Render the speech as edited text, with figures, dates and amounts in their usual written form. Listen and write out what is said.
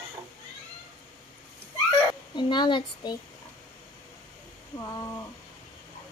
And now let's take out. Wow.